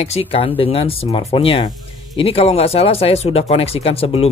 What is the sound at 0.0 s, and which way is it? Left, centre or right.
Speech, left.